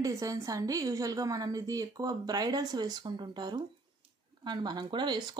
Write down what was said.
Designs అండి. యూజువల్గా మనం ఇది ఎక్కువ బ్రైడల్స్ వేసుకుంటుంటారు అండ్ మనం కూడా వేసుకో.